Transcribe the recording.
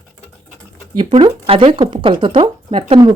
ఇప్పుడు అదే కప్పు కొలతతో మెత్తని.